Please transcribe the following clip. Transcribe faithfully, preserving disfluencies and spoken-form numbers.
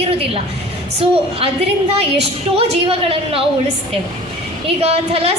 ಇರುವುದಿಲ್ಲ. ಸೊ ಅದರಿಂದ ಎಷ್ಟೋ ಜೀವಗಳನ್ನು ನಾವು ಉಳಿಸ್ತೇವೆ. ಈಗ ಥಲಸ್.